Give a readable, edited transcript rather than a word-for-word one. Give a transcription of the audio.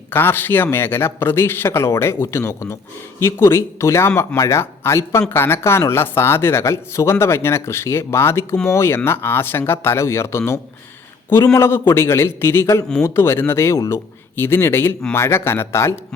കാർഷിക മേഖല പ്രതീക്ഷകളോടെ ഉറ്റുനോക്കുന്നു. ഇക്കുറി തുലാമഴ അല്പം കനക്കാനുള്ള സാധ്യതകൾ സുഗന്ധവ്യഞ്ജന കൃഷിയെ ബാധിക്കുമോയെന്ന ആശങ്ക തല ഉയർത്തുന്നു. കുരുമുളക് കൊടികളിൽ തിരികൾ മൂത്തു വരുന്നതേയുള്ളൂ. ഇതിനിടയിൽ മഴ കനത്താൽ.